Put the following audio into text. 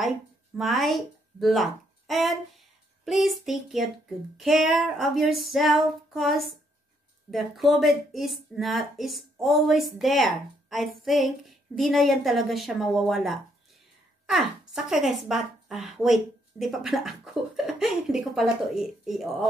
My vlog. And please take good care of yourself because the COVID is always there. I think hindi na yan talaga siya mawawala. Ah, saka guys, but wait, hindi pa pala ako. Hindi ko pala to i-off.